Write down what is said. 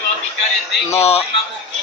No.